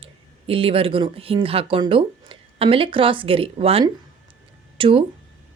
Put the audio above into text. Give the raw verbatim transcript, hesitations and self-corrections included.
ಇಲ್ಲಿವರೆಗೂ ಹಿಂಗೆ ಹಾಕ್ಕೊಂಡು ಆಮೇಲೆ ಕ್ರಾಸ್ ಗೆರಿ ಒನ್ ಟೂ.